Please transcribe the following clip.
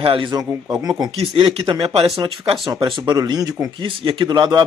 Realiza alguma conquista, ele aqui também aparece a notificação, aparece o barulhinho de conquista e aqui do lado a